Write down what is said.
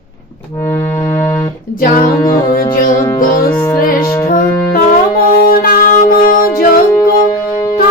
জাগো যোগ্য শ্রেষ্ঠ তব নাম যোগ্য।